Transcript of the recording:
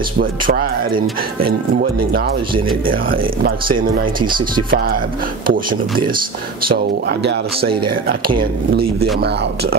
But tried and wasn't acknowledged in it, like I say, in the 1965 portion of this. So I gotta say that I can't leave them out.